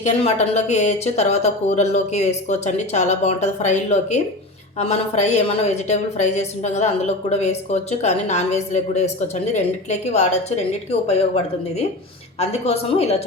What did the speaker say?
Chicken మటన్లోకి వేయచ్చు, తర్వాత కూరల్లోకి వేసుకోవచ్చు అండి. చాలా బాగుంటుంది. ఫ్రైల్లోకి మనం ఫ్రై ఏమైనా వెజిటేబుల్ ఫ్రై చేస్తుంటాం కదా, అందులో కూడా వేసుకోవచ్చు. కానీ నాన్ వెజ్లోకి కూడా వేసుకోవచ్చు అండి. రెండిట్లోకి వాడచ్చు, రెండింటికి ఉపయోగపడుతుంది ఇది. అందుకోసము ఇలా.